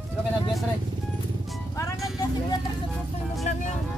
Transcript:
Okay na, Beatrice. Parang ganda si Beatrice, natutulog lang yun.